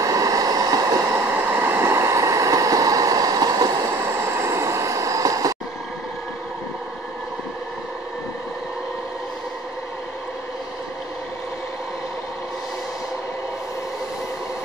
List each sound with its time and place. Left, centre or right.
0.0 s vehicle: right
1.1 s vehicle: right
4.0 s vehicle: right